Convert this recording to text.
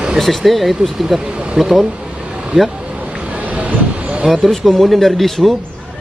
SST, yaitu setingkat peleton, ya. Terus kemudian dari Dishub.